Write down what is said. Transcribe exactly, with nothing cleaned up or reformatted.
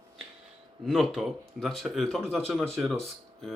No to tor zaczyna się roz,